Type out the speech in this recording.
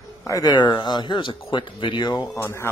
Hi there, here's a quick video on how